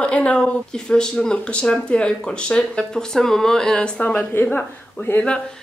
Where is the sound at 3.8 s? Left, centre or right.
Left.